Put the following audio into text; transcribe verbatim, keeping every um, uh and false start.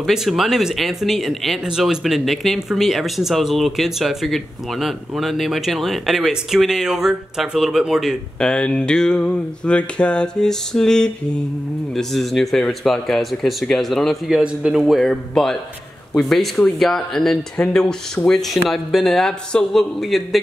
Basically, my name is Anthony, and Ant has always been a nickname for me ever since I was a little kid, so I figured, why not, why not name my channel Ant? Anyways, Q and A over, time for a little bit more dude. And dude, the cat is sleeping. This is his new favorite spot, guys. Okay, so guys, I don't know if you guys have been aware, but we basically got a Nintendo Switch, and I've been absolutely addicted.